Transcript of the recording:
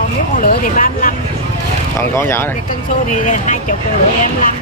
Nếu con lựa thì 35. Còn con nhỏ này. Cân xô thì 20, con lựa 25.